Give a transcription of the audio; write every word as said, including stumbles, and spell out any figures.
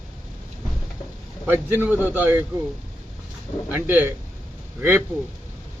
పద్దెనిమిదో తారీఖు అంటే రేపు.